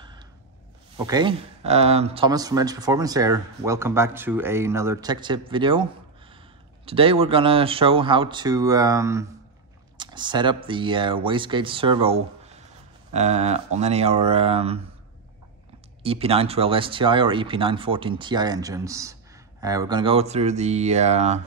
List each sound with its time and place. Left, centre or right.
0.9 s speech: centre
6.9 s speech: centre
16.0 s speech: centre